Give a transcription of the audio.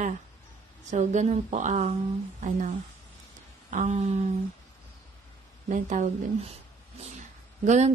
So, ganun po ang, ano, ang, ano tawag dun? Ganun.